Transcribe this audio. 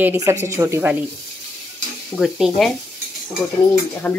मेरी सबसे छोटी वाली गुथनी है। गुथनी हम।